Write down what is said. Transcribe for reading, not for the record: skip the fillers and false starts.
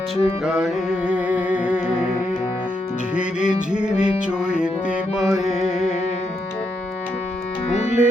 গায়ে, ঝিরি ঝিরি চৈতি বায়ে, ফুলে।